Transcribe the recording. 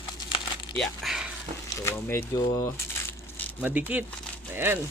Yeah. So medyo madikit. Ayan.